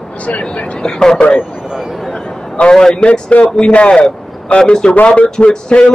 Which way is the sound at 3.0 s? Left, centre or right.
Left.